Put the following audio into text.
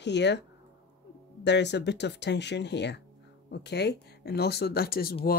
Here, there is a bit of tension here, okay? And also that is